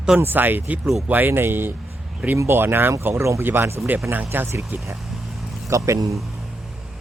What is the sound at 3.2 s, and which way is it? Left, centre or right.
Speech, right.